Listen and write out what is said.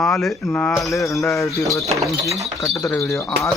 4/4/2025 கட்டுத்தரை video. 6.